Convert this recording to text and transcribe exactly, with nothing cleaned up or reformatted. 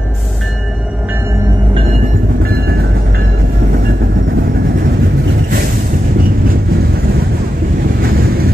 (no speech)